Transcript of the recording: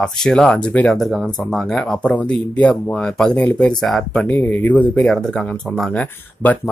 அஃபிஷியலாக 5 பேர் இறந்துருக்காங்கன்னு சொன்னாங்க. அப்புறம் வந்து இந்தியா 17 பேர் ஆட் பண்ணி 20 பேர் இறந்துருக்காங்கன்னு சொன்னாங்க. பட்